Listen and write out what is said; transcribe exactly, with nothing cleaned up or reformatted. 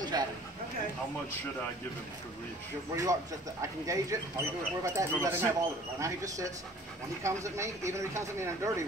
At him. Okay. How much should I give him for leash? Where you are, just I can gauge it. All you do is worry about that. You let him have all of it. Right now he just sits. When he comes at me, even if he comes at me in a dirty